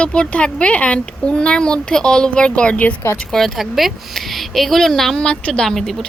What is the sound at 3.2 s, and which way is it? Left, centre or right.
Speech, centre.